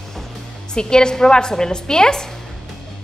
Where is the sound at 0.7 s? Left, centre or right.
Centre.